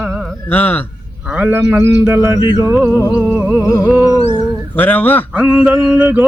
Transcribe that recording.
ఆలమందలవిగో. వరవ్వా. అందల్లు.